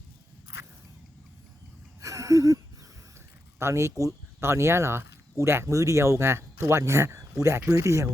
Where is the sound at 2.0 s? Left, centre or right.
Right.